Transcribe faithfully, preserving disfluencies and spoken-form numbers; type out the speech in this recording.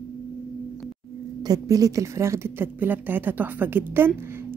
تتبيلة الفراخ دي التتبيلة بتاعتها تحفة جدا.